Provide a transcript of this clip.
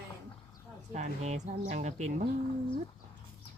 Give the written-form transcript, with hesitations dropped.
สานแหสานหยังก็เป็นเบิด